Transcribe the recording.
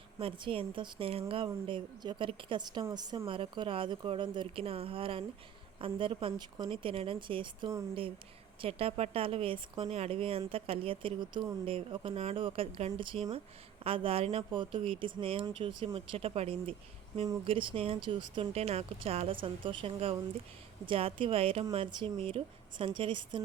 మరిచి ఎంతో స్నేహంగా ఉండేవి. ఒకరికి కష్టం వస్తే మరొకరు ఆదుకోవడం, దొరికిన ఆహారాన్ని అందరూ పంచుకొని తినడం చేస్తూ ఉండేవి. చెట్టాపట్టాలు వేసుకొని అడవి అంతా కలియతిరుగుతూ ఉండేవి. ఒకనాడు ఒక గండు చీమ ఆ దారిన పోతూ వీటి స్నేహం చూసి ముచ్చట పడింది. మీ ముగ్గురి స్నేహం చూస్తుంటే నాకు చాలా సంతోషంగా ఉంది. జాతి వైరం మరిచి మీరు సంచరిస్తున్న.